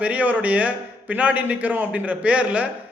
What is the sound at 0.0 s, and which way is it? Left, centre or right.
A man's voice, right.